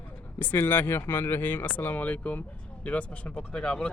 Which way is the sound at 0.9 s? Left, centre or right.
Left.